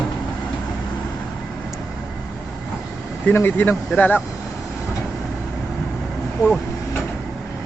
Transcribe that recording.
ทีนึงอีกทีนึงจะได้แล้ว โอ้ย